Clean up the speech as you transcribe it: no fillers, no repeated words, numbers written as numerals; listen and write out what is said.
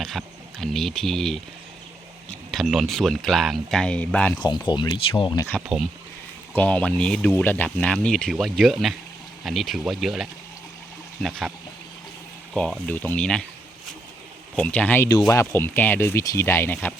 นะครับ อันนี้ที่ ถนนส่วนกลางใกล้บ้านของผมลิโชคนะครับผม ก็วันนี้ดูระดับน้ำนี่ถือว่าเยอะนะ อันนี้ถือว่าเยอะแล้ว นะครับ ก็ดูตรงนี้นะ ผมจะให้ดูว่าผมแก้ด้วยวิธีใดนะครับ